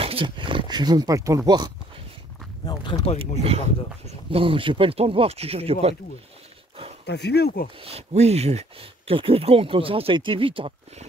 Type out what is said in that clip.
J'ai même pas le temps de voir. Non, on traîne pas avec moi, je vais pas. Non, j'ai pas le temps de voir, je te jure, j'ai pas. T'as filmé ou quoi? Oui, quelques secondes comme ça, ça a été vite. Hein.